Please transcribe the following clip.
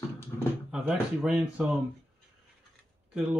I've actually ran some, did a little